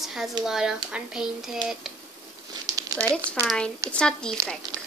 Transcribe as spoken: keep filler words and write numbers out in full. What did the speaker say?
Has a lot of unpainted, but it's fine. It's not defect.